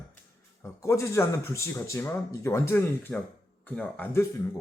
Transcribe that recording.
꺼지지 않는 불씨 같지만 이게 완전히 그냥 안 될 수도 있는 거고.